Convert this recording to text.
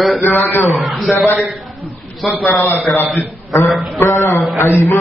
Lera nɔ. C'est pas que sɔn kpɛra la thérapie. Kpɛra ayi ma.